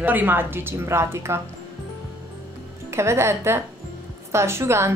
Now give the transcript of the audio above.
Colori magici in pratica, che vedete sta asciugando.